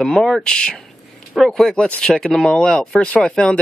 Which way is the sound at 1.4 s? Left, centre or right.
Centre.